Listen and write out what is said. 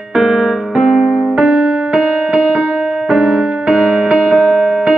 (no speech)